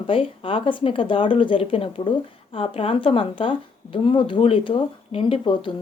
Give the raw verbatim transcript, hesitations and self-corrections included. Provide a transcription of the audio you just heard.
పై ఆకస్మిక దాడులు జరిపినప్పుడు ఆ ప్రాంతమంతా దుమ్ము ధూళితో నిండిపోతుంది.